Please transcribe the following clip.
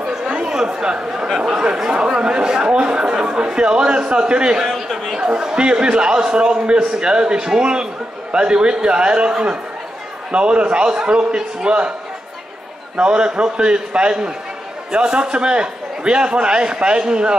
Und der hat jetzt natürlich die ein bissel ausfragen müssen, gell, die Schwulen, weil die wollten ja heiraten. Dann hat er se ausgefragt, die zwei. Dann hat er gefragt zu den beiden: „Ja, sagt einmal, wer von euch beiden